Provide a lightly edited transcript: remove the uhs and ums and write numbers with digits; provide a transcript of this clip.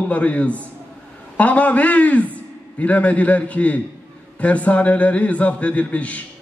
Oğullarıyız. Ama biz bilemediler ki tersaneleri zapt edilmiş.